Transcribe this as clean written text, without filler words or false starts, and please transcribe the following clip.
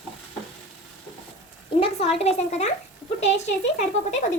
ఇందాక సాల్ట్ వేసాం కదా, ఇప్పుడు టేస్ట్ చేసి సరిపోతే కొద్దిగా.